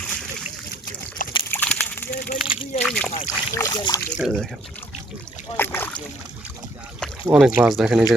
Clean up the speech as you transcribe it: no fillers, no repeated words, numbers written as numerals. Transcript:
এই দেখেন অনেক মাছ দেখেন এই।